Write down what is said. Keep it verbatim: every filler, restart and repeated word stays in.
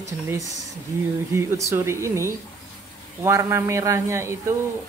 Jenis hiu, hiu utsuri ini warna merahnya itu.